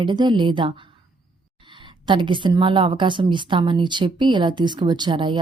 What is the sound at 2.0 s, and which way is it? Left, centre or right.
Speech, centre.